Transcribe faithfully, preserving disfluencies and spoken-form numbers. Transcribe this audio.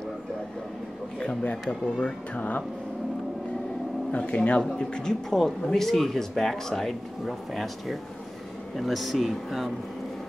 Come back up over top. Okay, now could you pull, let me see his backside real fast here. And let's see. Um,